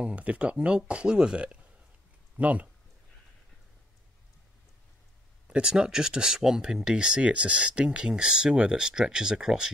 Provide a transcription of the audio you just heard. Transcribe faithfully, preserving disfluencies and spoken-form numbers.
They've got no clue of it. None. It's not just a swamp in D C, it's a stinking sewer that stretches across